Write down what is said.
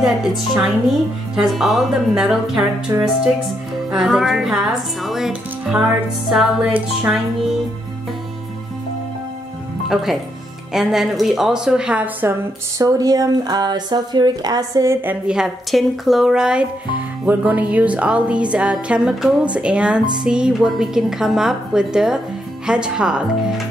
That it's shiny. It has all the metal characteristics that you have. Solid. Hard, solid, shiny. Okay, and then we also have some sodium sulfuric acid, and we have tin chloride. We're going to use all these chemicals and see what we can come up with the hedgehog.